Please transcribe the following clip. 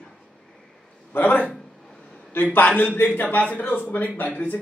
बराबर है। तो एक parallel plate capacitor है, उसको मैंने एक बैटरी से।